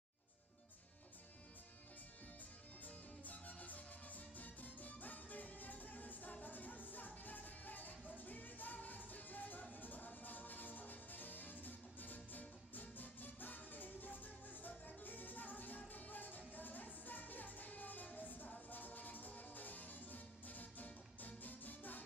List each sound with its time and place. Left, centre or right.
2.8 s music: left